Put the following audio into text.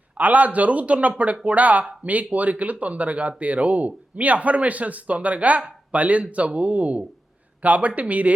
అలా జరుగుతున్నప్పటికి కూడా మీ కోరికలు తొందరగా తీరవు, మీ అఫర్మేషన్స్ తొందరగా ఫలించవు. కాబట్టి మీరే.